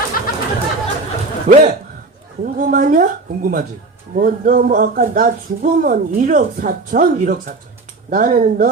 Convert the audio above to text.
왜? 궁금하냐? 궁금하지? 뭐 너 뭐 아까 나 죽으면 1억 4천? 1억 4천. 나는 너.